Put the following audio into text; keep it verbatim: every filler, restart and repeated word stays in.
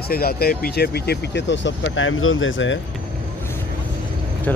ऐसे जाते हैं पीछे पीछे पीछे, तो सबका टाइम जोन जैसा है।